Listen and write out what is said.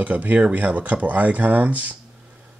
Look up here, we have a couple icons.